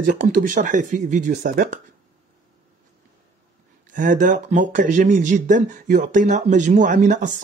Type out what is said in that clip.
قمت بشرحه في فيديو سابق. هذا موقع جميل جدا يعطينا مجموعة من.